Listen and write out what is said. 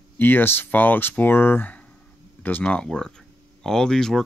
ES File Explorer does not work. All these work.